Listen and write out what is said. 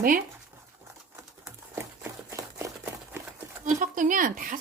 네. 섞으면 다.